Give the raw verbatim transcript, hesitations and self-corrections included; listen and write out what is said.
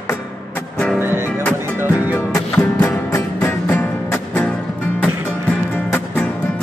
Eh, qué bonito, Guillo.